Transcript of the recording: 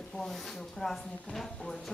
Полностью красный. Ой,